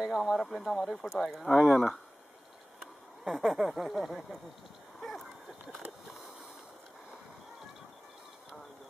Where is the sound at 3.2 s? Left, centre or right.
Centre.